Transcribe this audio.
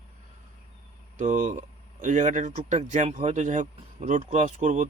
তো এই জায়গাটা একটু টুকটাক জ্যাম্প হয়, তো যাই হোক রোড ক্রস করবো।